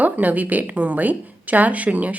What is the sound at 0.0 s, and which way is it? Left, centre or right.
A woman's voice, right.